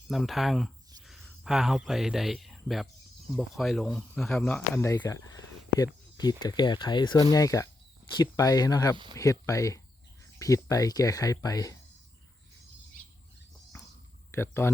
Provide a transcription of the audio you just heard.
นำทาง พาเฮาไปได้แบบบ่ค่อยหลงนะครับเนาะอันใดก็ เฮ็ดผิดก็แก้ไขส่วนใหญ่ก็คิดไปนะครับเฮ็ดไป ผิดไปแก้ไขไป ก็ตอน